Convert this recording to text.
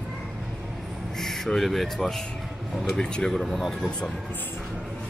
Şöyle bir et var. Onda 1 kilogram 16.99.